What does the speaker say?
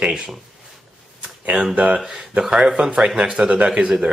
And the Hierophant right next to the deck is either